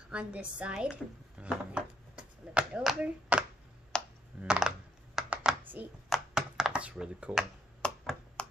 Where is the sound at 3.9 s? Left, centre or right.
Centre.